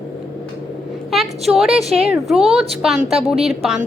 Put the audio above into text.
এক চোর এসে রোজ পান্তা বুড়ির।